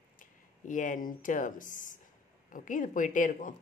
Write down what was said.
N terms. Okay, இது போயிட்டே இருக்கும்.